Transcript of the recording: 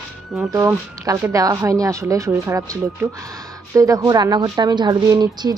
তো কালকে দেওয়া হয়নি, আসলে শরীর খারাপ ছিল একটু। তো এই দেখো রান্নাঘরটা আমি ঝাড়ু দিয়ে নিচ্ছি।